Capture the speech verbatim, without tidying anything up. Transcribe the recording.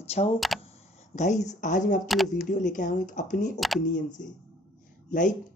अच्छा हो। गाइस आज मैं आपके लिए वीडियो लेके आया हूँ एक अपनी ओपिनियन से। लाइक।